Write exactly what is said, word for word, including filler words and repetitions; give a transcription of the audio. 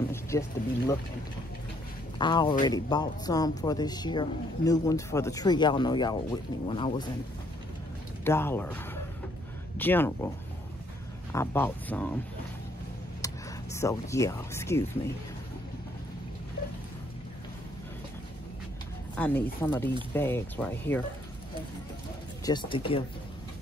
Just to be looking. I already bought some for this year. New ones for the tree. Y'all know y'all were with me when I was in Dollar General. I bought some. So yeah, excuse me. I need some of these bags right here just to give.